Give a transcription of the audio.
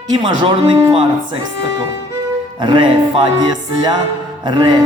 І мажорний квартсекстакорд. Ре, фа дієз, ля, ре,